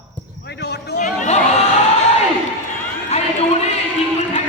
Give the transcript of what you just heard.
ไอ้ดูนี่ยิงมันแข็ง